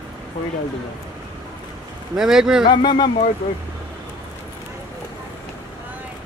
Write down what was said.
थोड़ी डाल दूंगा। मैम एक minute. Ma'am ma'am ma'am wait wait.